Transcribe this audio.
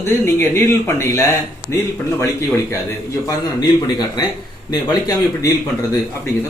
வந்து நீங்கள் நீடில் பண்ணையில் நீடில் பண்ண வலிக்கவே வலிக்காது. இங்கே பாருங்க, நான் நீல் பண்ணி காட்டுறேன். வலிக்காமல் எப்படி நீல் பண்ணுறது அப்படிங்கிறத.